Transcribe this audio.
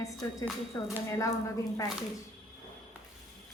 Next వచ్చేసి చూద్దాం ఎలా ఉందో దీని ప్యాకేజ్.